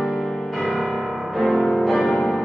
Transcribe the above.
(no speech)